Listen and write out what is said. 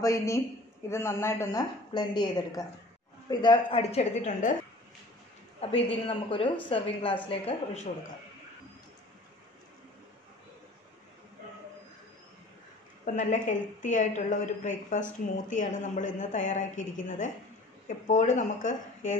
അപ്പോൾ ഇനി ഇത് നന്നായിട്ടൊന്ന് ബ്ലെൻഡ് ചെയ്തെടുക്കാം. അപ്പോൾ ഇത് അടിച്ചെടുത്തിട്ടുണ്ട്. അപ്പോൾ ഇതിന് നമുക്കൊരു സെർവിങ് ഗ്ലാസ്സിലേക്ക് ഒഴിച്ചു കൊടുക്കാം. അപ്പം നല്ല ഹെൽത്തി ആയിട്ടുള്ള ഒരു ബ്രേക്ക്ഫാസ്റ്റ് സ്മൂത്തിയാണ് നമ്മൾ ഇന്ന് തയ്യാറാക്കിയിരിക്കുന്നത്. എപ്പോഴും നമുക്ക് ഏത്